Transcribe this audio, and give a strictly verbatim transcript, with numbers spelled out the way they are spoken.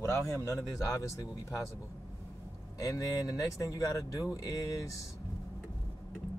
Without him, none of this obviously will be possible. And then the next thing you gotta do is